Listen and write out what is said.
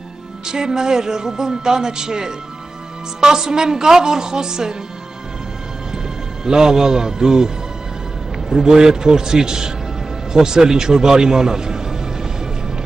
Չէ, Մհեր, Ռուբոն տանը չէ։ Սպասում եմ գա, որ խոսեմ։ Լավ, ալա, դու Ռուբոյի հետ փորձիր խոսել, ինչ-որ բան իմանալ։